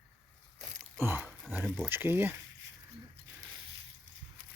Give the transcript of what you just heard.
О, грибочки є.